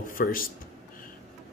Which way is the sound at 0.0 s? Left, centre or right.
Left.